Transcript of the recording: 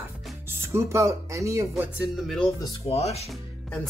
Scoop out any of what's in the middle of the squash and